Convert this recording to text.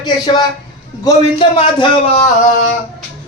Keshava Govinda Madhava.